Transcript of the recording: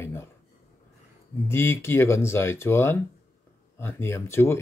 Minor. D key a kan zai chuan a hniam chu.